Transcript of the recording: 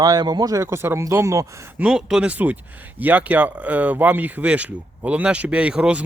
Може, якось рандомно. Ну, то не суть, як я вам їх вишлю. Головне, щоб я їх.